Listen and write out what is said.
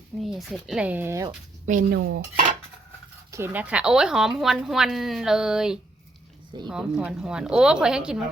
นี่เสร็จแล้วเมนูโอเคนะคะ โอ้ยหอมหวนหวนๆเลย หอมหวนหวนโอ้ข่อยให้กิน